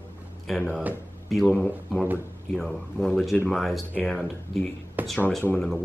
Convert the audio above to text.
And be a little more, you know, more legitimized and the strongest woman in the